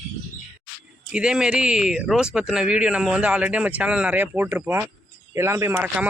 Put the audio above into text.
இதேமாரி ரோஸ் பற்றின வீடியோ நம்ம வந்து ஆல்ரெடி நம்ம சேனல் நிறையா போட்டிருப்போம். எல்லோரும் போய் மறக்காமல்.